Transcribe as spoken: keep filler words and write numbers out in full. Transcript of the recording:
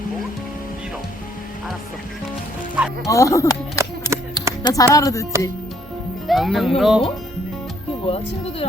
밀어. 알았어. 어. 나 잘 알아듣지? 방명록. 그게 뭐야? 친구들.